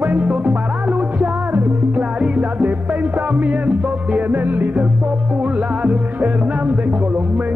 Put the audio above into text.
Juventud para luchar, claridad de pensamiento tiene el líder popular, Hernández Colón.